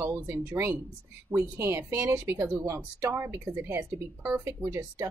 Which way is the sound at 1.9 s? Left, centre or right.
Right.